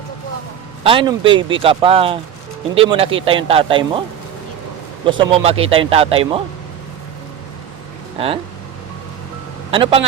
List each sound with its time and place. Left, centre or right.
0.9 s speech: centre
5.0 s speech: centre
9.7 s speech: centre